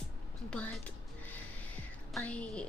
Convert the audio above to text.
But I